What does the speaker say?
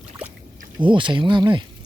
โอ้ใส่งามเลย